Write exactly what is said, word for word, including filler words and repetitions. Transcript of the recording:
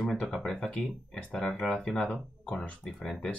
Instrumento que aparece aquí estará relacionado con los diferentes.